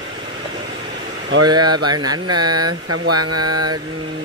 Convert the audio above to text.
Thôi vài hình ảnh tham quan.